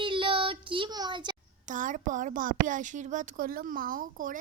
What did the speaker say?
দিল, কি মজা। তারপর বাপি আশীর্বাদ করলো, মাও করে।